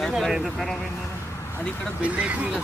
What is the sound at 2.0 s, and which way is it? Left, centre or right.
Speech, centre.